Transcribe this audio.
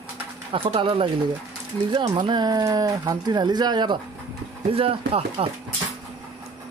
আকৌ তালৈ লাগিলিগৈ। লিজা মানে শান্তি নাই। লিজা, ইয়াত আহ। লিজা, আহ আহ।